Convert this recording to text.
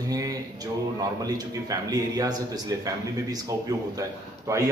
हैं जो नॉर्मली चूंकि फैमिली एरियाज है तो इसलिए फैमिली में भी इसका उपयोग होता है। तो आइए।